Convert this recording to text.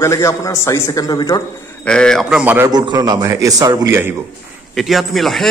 লগে লগে আপোনাৰ 4 ছেকেণ্ডৰ ভিতৰত আপোনাৰ মাদাৰ বৰ্ডখনৰ নাম আহে, এছাৰ বুলি আহিব। এতিয়া তুমি লাহে।